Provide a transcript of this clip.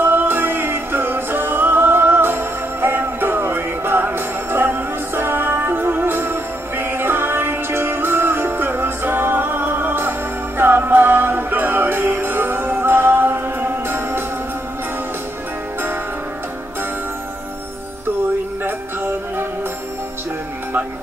Ôi tự do, em đổi bằng thân xác, vì hai chữ tự do ta mang đời lưu vong. Tôi nép thân trên mảnh.